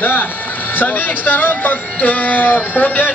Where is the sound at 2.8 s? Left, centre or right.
Left.